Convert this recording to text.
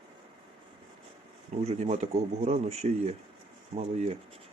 Ну, вже нема такого бугра, але ще є. Мало є.